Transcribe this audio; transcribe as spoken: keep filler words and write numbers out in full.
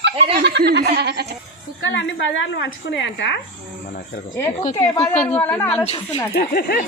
కుక్కలు అన్ని బజార్లు పంచుకున్నాయంట. మన అక్కడికి ఏ కుక్క ఏ బజార్ పోవాలని ఆలోచిస్తున్నట్ట.